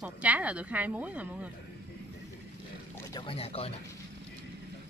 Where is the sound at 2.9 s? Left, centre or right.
Centre.